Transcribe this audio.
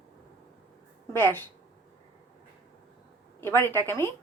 ব্যাস, এবার এটাকে আমি